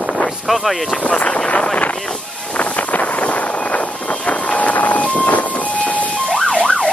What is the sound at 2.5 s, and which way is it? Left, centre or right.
Wind noise, left.